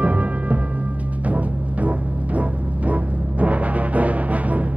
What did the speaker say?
(no speech)